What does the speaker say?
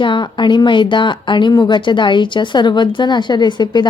आणि मैदा आणि मुगाच्या डाळीच्या सर्वच जण अशा रेसिपी.